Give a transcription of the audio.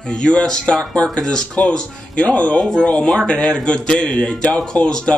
The U.S. stock market is closed. You know, the overall market had a good day today. Dow closed up.